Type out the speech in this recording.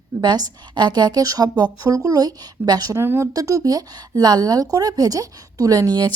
ব্যাস, একে একে সব বকফুলগুলোই বেসনের মধ্যে ডুবিয়ে লাল লাল করে ভেজে তুলে নিয়েছি।